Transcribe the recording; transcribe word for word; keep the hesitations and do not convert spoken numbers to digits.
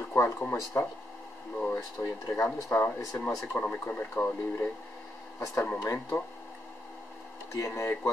Cual como está, lo estoy entregando. Está, es el más económico de Mercado Libre hasta el momento. Tiene